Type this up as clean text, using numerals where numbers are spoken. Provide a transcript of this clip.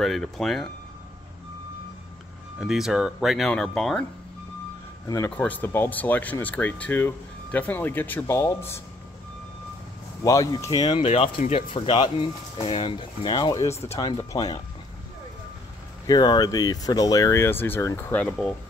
Ready to plant. And these are right now in our barn. And then of course the bulb selection is great too. Definitely get your bulbs while you can. They often get forgotten, and now is the time to plant. Here are the fritillarias. These are incredible.